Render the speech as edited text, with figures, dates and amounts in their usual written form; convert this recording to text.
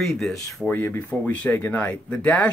Read this for you before we say goodnight. The